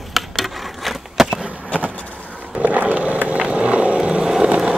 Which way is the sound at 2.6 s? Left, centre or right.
Right.